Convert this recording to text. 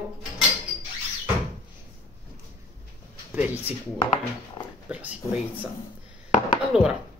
Per il sicuro, per la sicurezza. Allora,